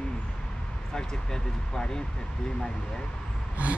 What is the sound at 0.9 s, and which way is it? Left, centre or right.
Speech, centre.